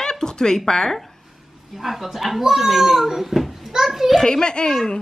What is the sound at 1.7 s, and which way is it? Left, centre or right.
A woman's voice, centre.